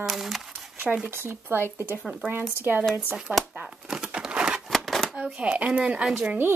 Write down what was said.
Tried to keep like the different brands together and stuff like that. Okay, and then underneath.